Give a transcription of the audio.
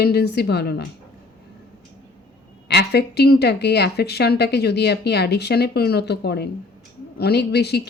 Dependency ভালো নয়। অ্যাফেকশানটাকে যদি আপনি অ্যাডিকশানে পরিণত করেন, অনেক বেশি।